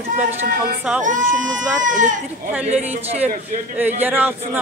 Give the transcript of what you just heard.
Çocuklar için halı saha oluşumumuz var. Elektrik telleri için yer altına.